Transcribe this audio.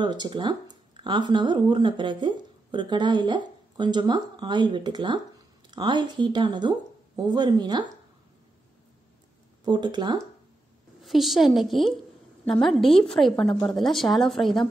வச்சுக்கலாம். Half an hour ஊறின பிறகு ஒரு கடாயில் கொஞ்சமாக ஆயில் விட்டுக்கலாம். ஆயில் ஹீட் ஆனதும் ஒவ்வொரு மீனாக போட்டுக்கலாம். ஃபிஷ்ஷை இன்றைக்கி நம்ம டீப் ஃப்ரை பண்ண போகிறதில்ல, ஷாலோ ஃப்ரை தான்.